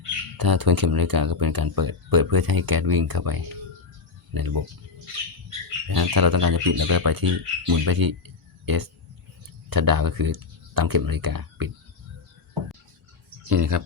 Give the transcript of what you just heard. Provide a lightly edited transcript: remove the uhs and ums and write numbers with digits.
ถ้าทวนเข็มนาฬิกาก็เป็นการเปิด เปิดเพื่อให้แก๊สวิ่งเข้าไป ในระบบ นะฮะถ้าเราต้องการจะปิดเราก็ไปที่หมุนไปที่ S shutdown ก็คือตามเข็มนาฬิกาปิด นี่นะครับ